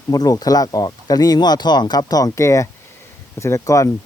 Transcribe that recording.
มดลูกทะลักออก กรณีงัวท้องครับ ท้องแก่ เกษตรกร